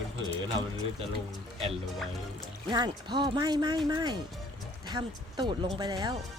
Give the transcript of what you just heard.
เผลอเรามันจะลงแอนลงไป นั่นพ่อไม่ไม่ไม่ ทำตูดลงไปแล้ว